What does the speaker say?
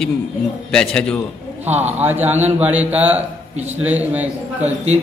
Batch है जो? हाँ, आज आंगनबाड़ी का पिछले में कल 3।